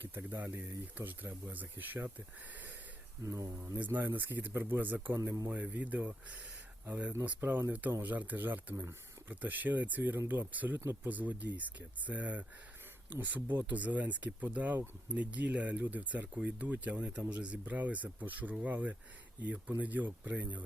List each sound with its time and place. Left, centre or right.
0.1 s speech: right
3.2 s speech: right
3.8 s speech: right
5.5 s speech: right
8.7 s speech: right
9.3 s speech: right
10.8 s speech: right
11.1 s speech: right